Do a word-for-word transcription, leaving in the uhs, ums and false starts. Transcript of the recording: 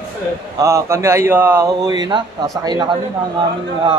Ah, kami ay uh, uuwi na. Sasakay na kami ng aming ah,